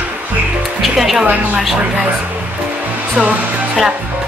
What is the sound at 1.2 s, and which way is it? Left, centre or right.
Speech, right.